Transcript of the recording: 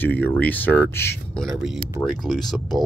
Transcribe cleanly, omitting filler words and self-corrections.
Do your research whenever you break loose a bolt.